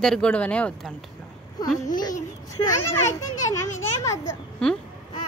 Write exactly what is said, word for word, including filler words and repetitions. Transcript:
ఇద్దరు గొడవనే వద్దంటున్నా.